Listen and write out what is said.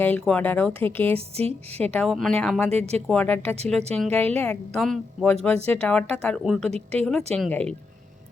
কোয়ার্টারেও থেকে এসেছি, সেটাও মানে আমাদের যে কোয়ার্টারটা ছিল চেঙ্গাইলে, একদম বজবজ যে টাওয়ারটা তার উল্টো দিকটাই হলো চেঙ্গাইল।